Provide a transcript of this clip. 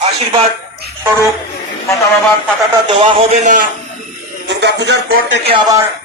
আশীর্বাদ স্বরূপ পাতা বাবার পাতাটা দেওয়া হবে না। দুর্গাপূজার পর থেকে আবার।